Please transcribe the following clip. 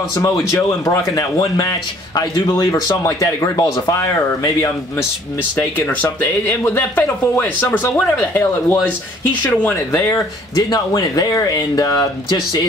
on Samoa Joe and Brock in that one match, I do believe, or something like that at Great Balls of Fire, or maybe I'm mistaken or something. And with that Fatal 4-Way at SummerSlam, whatever the hell it was, he should have won it there. Did not win it there, and just